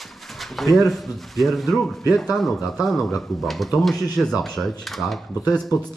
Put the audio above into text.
Pierw ta noga, Kuba, bo to musisz się zaprzeć, tak? Bo to jest